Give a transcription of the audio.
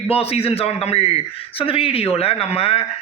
Boss season 7 Tamil. So இந்த வீடியோவில் நம்ம